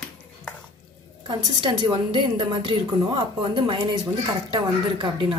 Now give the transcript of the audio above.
Consistency வந்து இந்த மாதிரி இருக்கணும். அப்போ வந்து மயனைஸ் வந்து கரெக்டாக வந்திருக்கு அப்படின்னு.